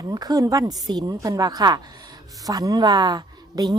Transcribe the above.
คืนวันศีลเพิ่นว่าค่ะ ฝันว่าได้